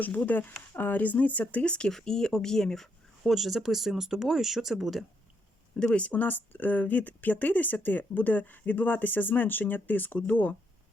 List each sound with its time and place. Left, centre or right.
0.0 s speech: left
1.9 s speech: centre
5.7 s speech: centre